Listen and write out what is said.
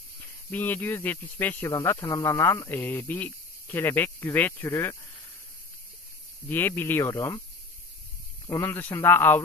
1775 yılında tanımlanan bir kelebek güve türü diyebiliyorum. Onun dışında Avrupa